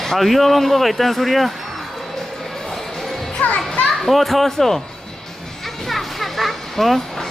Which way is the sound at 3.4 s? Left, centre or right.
Left.